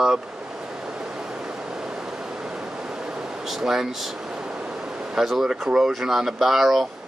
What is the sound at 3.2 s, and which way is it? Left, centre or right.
Speech, centre.